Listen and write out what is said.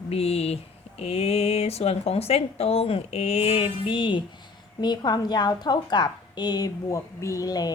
B A ส่วนของเส้นตรง A B มีความยาวเท่ากับ A บวก B แล